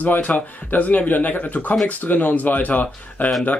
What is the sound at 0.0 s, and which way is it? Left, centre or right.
Speech, left.